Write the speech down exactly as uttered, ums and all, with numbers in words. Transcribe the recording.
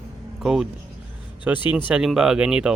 Code. So since halimbawa ganito,